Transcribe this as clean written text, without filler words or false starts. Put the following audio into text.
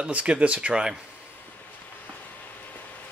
Let's give this a try.